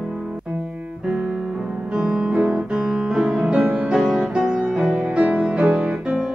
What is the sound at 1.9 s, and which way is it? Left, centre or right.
Music, centre.